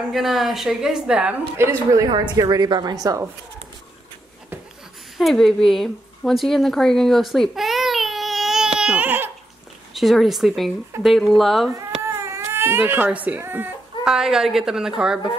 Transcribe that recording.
I'm gonna show you guys them. It is really hard to get ready by myself. Hey baby, once you get in the car, you're gonna go sleep. Oh. She's already sleeping. They love the car seat. I gotta get them in the car before.